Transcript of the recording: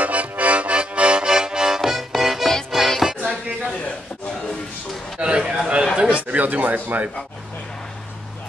I think it's, maybe I'll do my.